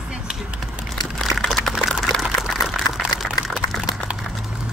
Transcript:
選手。